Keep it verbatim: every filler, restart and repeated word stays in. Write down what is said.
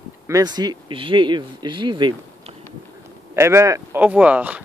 Merci, j'y vais. Eh ben, au revoir.